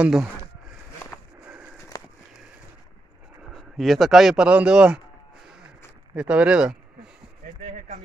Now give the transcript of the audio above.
¿Y esta calle para dónde va? Esta vereda. Este es el camino.